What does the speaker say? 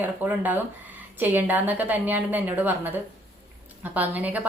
Hair fall ഉണ്ടാകും, ചെയ്യണ്ടെന്നൊക്കെ തന്നെയാണ് എന്നോട് പറഞ്ഞത്. അപ്പം അങ്ങനെയൊക്കെ.